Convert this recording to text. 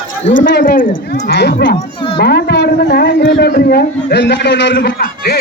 மாட்டை ஓட்டுறது நான் இங்க ஓட்டுறீங்க. இந்த ஆட்டம் ஒண்ணு வருது.